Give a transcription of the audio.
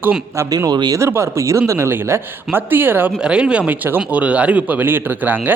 அப்படின்னு ஒரு எதிர்பார்ப்பு இருந்த நிலையில் மத்திய ரயில்வே அமைச்சகம் ஒரு அறிவிப்பை வெளியிட்டிருக்கிறாங்க.